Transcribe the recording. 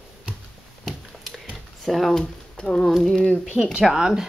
So, total new paint job.